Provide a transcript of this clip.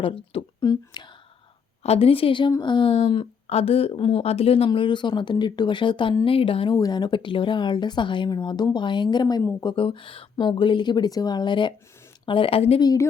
കൊടുത്തു. അതിനുശേഷം അതിൽ നമ്മളൊരു സ്വർണ്ണത്തിന്റെ ഇട്ടു. പക്ഷെ അത് തന്നെ ഇടാനോ ഊരാനോ പറ്റില്ല, ഒരാളുടെ സഹായം വേണം. അതും ഭയങ്കരമായി മൂക്കൊക്കെ മുകളിലേക്ക് പിടിച്ച് വളരെ വളരെ അതിന്റെ വീഡിയോ.